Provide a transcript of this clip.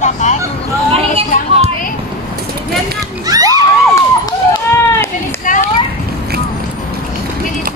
Galing yan sa car. Bilis lang. Bilis.